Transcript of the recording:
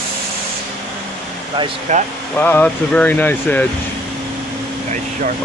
Nice cut. Wow, that's a very nice edge. Nice sharp.